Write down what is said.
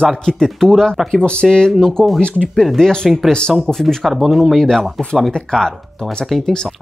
arquitetura, para que você não corra o risco de perder a sua impressão com fibra de carbono no meio dela. O filamento é caro, então essa aqui é a intenção.